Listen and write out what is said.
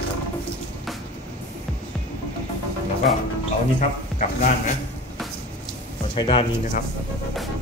แล้วก็เอานี้ครับกลับด้านนะ เราใช้ด้านนี้นะครับ